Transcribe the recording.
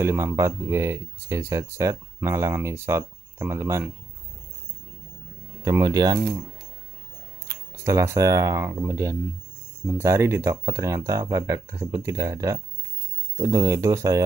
54 WJZZ mengalami short teman-teman. Kemudian setelah saya kemudian mencari di toko, ternyata flyback tersebut tidak ada. Untuk itu saya